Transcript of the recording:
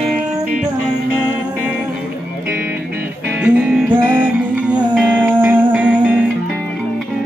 Indah nian.